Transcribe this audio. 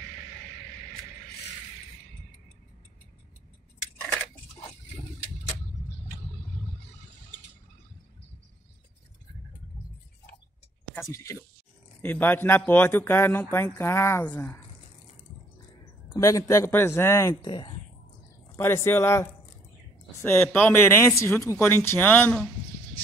E bate na porta e o cara não tá em casa. Como é que entrega o presente? Apareceu lá, palmeirense junto com o corintiano.